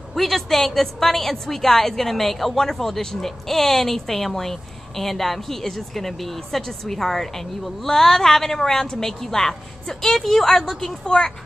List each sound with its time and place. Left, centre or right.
0.1 s a woman's voice: centre